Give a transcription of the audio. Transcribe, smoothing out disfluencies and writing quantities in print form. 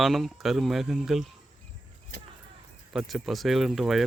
வானம், கருமேகங்கள், பச்சை பசேல் என்று வயல்.